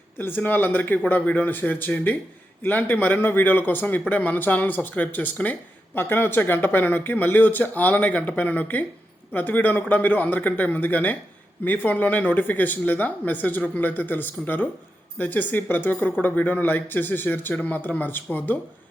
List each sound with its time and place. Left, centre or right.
0.2 s speech: left